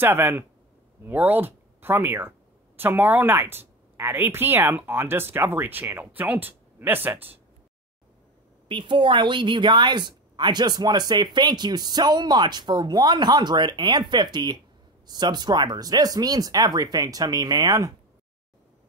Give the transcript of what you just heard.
7 world premiere tomorrow night at 8 p.m. on Discovery Channel. Don't miss it. Before I leave you guys, I just want to say thank you so much for 150 subscribers. This means everything to me, man.